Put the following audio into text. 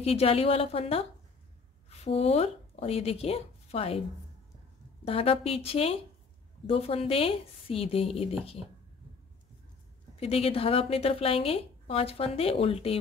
देखिए जाली वाला फंदा 4 और ये देखिए 5, धागा पीछे, 2 फंदे सीधे, ये देखिए। फिर देखिए धागा अपनी तरफ लाएंगे, 5 फंदे उल्टे।